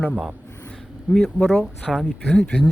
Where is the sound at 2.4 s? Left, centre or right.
Centre.